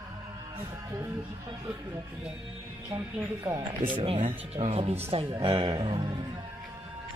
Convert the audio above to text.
なんかこういう引っ張っていくやつで、キャンピングカーでね、ですよね。ちょっと旅したいよね。